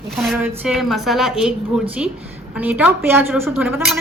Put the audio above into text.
এখানে রয়েছে মশালা এগ ভুর্জি, মানে এটাও পেঁয়াজ রসুন ধনেপাতা, মানে।